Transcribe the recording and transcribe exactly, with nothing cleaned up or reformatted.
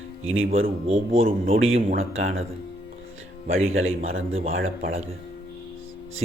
இனி வரும் ஒவ்வொரு நொடியும் உனக்கானது. வழிகளை மறந்து வாழப் பழகு.